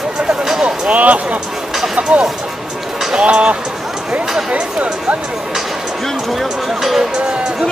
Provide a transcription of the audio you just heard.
살짝 끝내고. 와. 와. 베이스, 베이스. 윤종혁 선수.